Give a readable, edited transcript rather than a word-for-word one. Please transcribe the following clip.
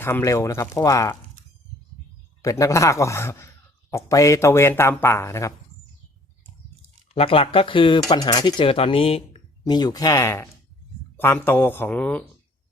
ทำเร็วนะครับ เพราะว่า เป็ดนักล่าก็ ออกไปตะเวนตามป่านะครับ หลักๆก็คือปัญหาที่เจอตอนนี้มีอยู่แค่ ความโตของ